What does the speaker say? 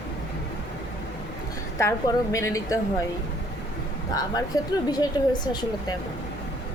তারপরও মেনে নিতে হয়। তো আমার ক্ষেত্রেও বিষয়টা হয়েছে আসলে তেমন।